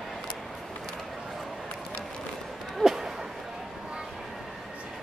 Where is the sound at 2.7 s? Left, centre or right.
Centre.